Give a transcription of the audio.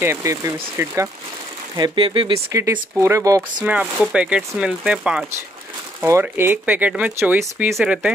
Happy happy biscuit का। Happy happy biscuit इस पूरे बॉक्स में आपको पैकेट्स मिलते हैं 5 और एक पैकेट में 24 पीस रहते हैं।